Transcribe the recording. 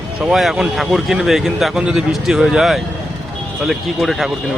সবাই এখন ঠাকুর কিনবে, কিন্তু এখন যদি বৃষ্টি হয়ে যায় তাহলে কি করে ঠাকুর কিনবে?